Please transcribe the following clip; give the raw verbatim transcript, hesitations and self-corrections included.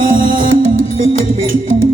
มึงยังมี